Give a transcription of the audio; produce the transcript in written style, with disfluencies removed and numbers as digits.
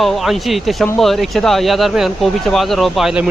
80 ते 100, 110 या दरम्यान कोबीचे बाजारभाव पाहायला मिळत.